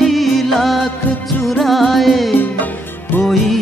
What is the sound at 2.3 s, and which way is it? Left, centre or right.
Music, left.